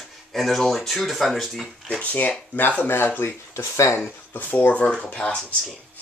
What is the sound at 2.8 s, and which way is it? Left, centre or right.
Speech, left.